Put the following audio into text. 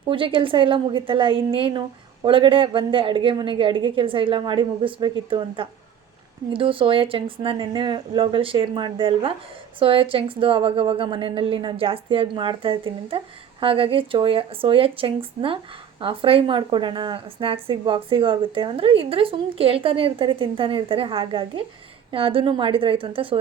ಪೂಜೆ ಕೆಲಸ ಎಲ್ಲ ಮುಗೀತಲ್ಲ, ಇನ್ನೇನು ಒಳಗಡೆ ಬಂದೆ ಅಡುಗೆ ಮನೆಗೆ, ಅಡುಗೆ ಕೆಲಸ ಎಲ್ಲ ಮಾಡಿ ಮುಗಿಸ್ಬೇಕಿತ್ತು ಅಂತ. ಇದು ಸೋಯಾ ಚಂಕ್ಸ್ನ ನಿನ್ನೆ ವ್ಲಾಗಲ್ಲಿ ಶೇರ್ ಮಾಡಿದೆ ಅಲ್ವಾ. ಸೋಯಾ ಚಂಕ್ಸ್ದು ಅವಾಗವಾಗ ಮನೆಯಲ್ಲಿ ನಾನು ಜಾಸ್ತಿಯಾಗಿ ಮಾಡ್ತಾಯಿರ್ತೀನಿ ಅಂತ. ಹಾಗಾಗಿ ಸೋಯಾ ಚಂಕ್ಸ್ನ ಫ್ರೈ ಮಾಡಿಕೊಡೋಣ, ಸ್ನ್ಯಾಕ್ಸಿಗೆ ಬಾಕ್ಸಿಗೂ ಆಗುತ್ತೆ. ಅಂದರೆ ಇದ್ದರೆ ಸುಮ್ಮನೆ ಕೇಳ್ತಾನೆ ಇರ್ತಾರೆ, ತಿಂತಾನೆ ಇರ್ತಾರೆ. ಹಾಗಾಗಿ ಅದನ್ನು ಮಾಡಿದ್ರಾಯ್ತು ಅಂತ.